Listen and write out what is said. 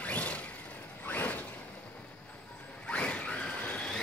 (no speech)